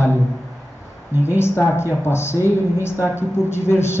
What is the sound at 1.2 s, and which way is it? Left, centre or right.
Speech, left.